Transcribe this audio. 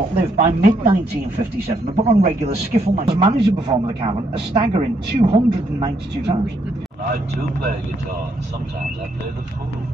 Lived by mid-1957 and put on regular skiffle nights. Managed to perform at the Cavern a staggering 292 times. I too play guitar, and sometimes I play the fool.